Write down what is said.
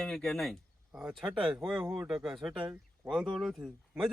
કે નહીં? હા, છટાય, 100% છટાય, વાંધો નથી. મજા.